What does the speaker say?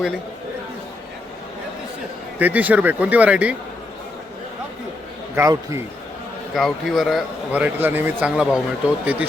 गेली 3300 रुपये. कोणती व्हरायटी? गावठी. गावठी व्हरायटीला नेहमीच चांगला भाव मिळतो. 33.